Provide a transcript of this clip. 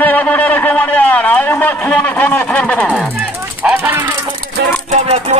51 99.